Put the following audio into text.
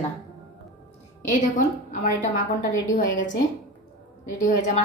না। এই দেখুন আমার এটা মাখনটা রেডি হয়ে গেছে, রেডি হয়েছে। আমার।